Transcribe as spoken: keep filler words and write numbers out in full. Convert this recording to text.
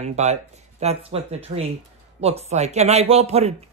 But that's what the tree looks like. And I will put a